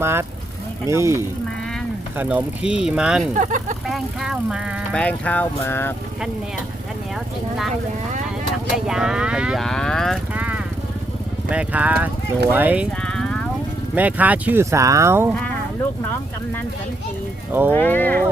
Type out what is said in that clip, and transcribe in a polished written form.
มัด นี่ มัน ขนมขี้มัน แป้งข้าวหมาก แป้งข้าวหมาก ข้าวเหนียว ข้าวเหนียวสิงลังสังขยา สังขยา ค่ะ แม่ค้าสวย สาว แม่ค้าชื่อสาว ค่ะ ลูกน้องกำนันสันติ โอ้